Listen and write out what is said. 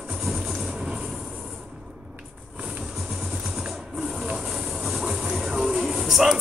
The sun.